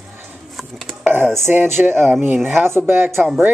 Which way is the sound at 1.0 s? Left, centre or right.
Right.